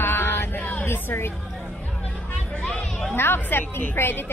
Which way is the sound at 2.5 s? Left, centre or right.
Left.